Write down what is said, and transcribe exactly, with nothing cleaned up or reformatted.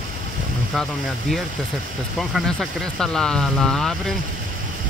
Manjado me advierte, se esponjan esa cresta, la, la abren.